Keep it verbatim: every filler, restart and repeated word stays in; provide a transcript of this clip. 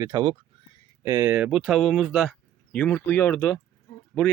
Bir tavuk. Ee, bu tavuğumuz da yumurtluyordu. Buraya